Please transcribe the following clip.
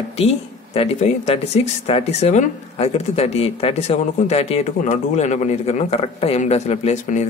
30, 35, 36, 37, அதுக்கடுத்து 38. 37க்கும் 38க்கும் நடுவில் என்ன பண்ணியிருக்கிறேன்னா கரெக்டாக எம் டேஷில் ப்ளேஸ் பண்ணியிருக்கேன்.